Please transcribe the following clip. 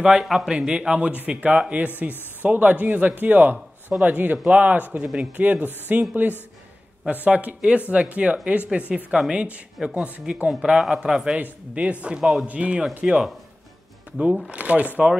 Vai aprender a modificar esses soldadinhos aqui, ó, soldadinho de plástico, de brinquedo, simples, mas só que esses aqui, ó, especificamente, eu consegui comprar através desse baldinho aqui, ó, do Toy Story.